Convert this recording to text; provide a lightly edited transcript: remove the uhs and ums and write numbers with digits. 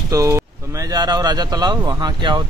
तो मैं जा रहा हूँ राजा तालाब, वहाँ क्या होता।